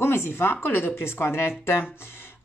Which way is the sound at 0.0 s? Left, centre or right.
Left.